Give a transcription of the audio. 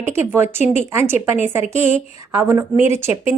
బయటికి వచ్చింది అని చెప్పనేసరికి, అవును మీరు చెప్పింది.